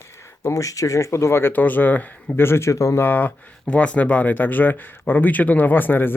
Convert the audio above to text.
No musicie wziąć pod uwagę to, że bierzecie to na własne bary, także robicie to na własne ryzyko.